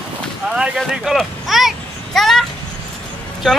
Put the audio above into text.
आइ गेली चलो। ए चला। चलो।